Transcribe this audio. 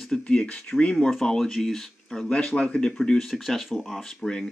That the extreme morphologies are less likely to produce successful offspring.